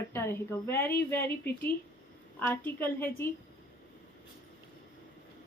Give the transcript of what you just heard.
दुपट्टा रहेगा। Very very pretty article है जी।